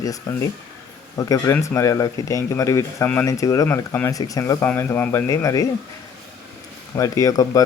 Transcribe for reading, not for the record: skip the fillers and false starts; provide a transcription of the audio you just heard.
చేసుకోండి. Okay friends, మరి అలాగే thank you. మరి వీటికి సంబంధించి కూడా మన కామెంట్ సెక్షన్లో కామెంట్స్ పంపండి. మరి వాటి యొక్క.